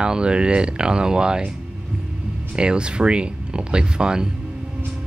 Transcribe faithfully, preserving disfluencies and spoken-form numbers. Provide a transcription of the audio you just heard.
Downloaded it. I don't know why. It was free. It looked like fun.